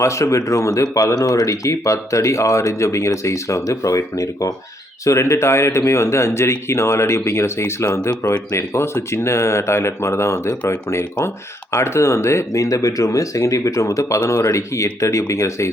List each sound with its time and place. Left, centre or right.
0.0 s speech: left
5.0 s speech: left
11.8 s speech: left
14.1 s speech: left